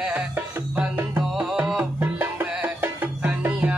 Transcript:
வந்தோம் புலம்ப தனியா.